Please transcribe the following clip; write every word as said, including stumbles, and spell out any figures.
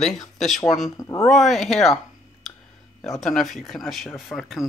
This one right here. I don't know if you can actually, if I can.